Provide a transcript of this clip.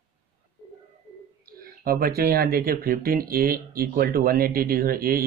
और बच्चों यहाँ देखिए 15A equal to 180 degree, A।